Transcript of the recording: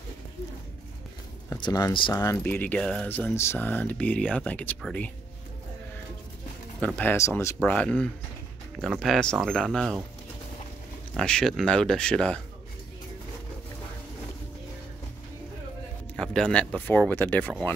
That's an unsigned beauty, guys. Unsigned beauty. I think it's pretty. I'm going to pass on this Brighton. I'm going to pass on it, I know. I shouldn't, though, should I? I've done that before with a different one.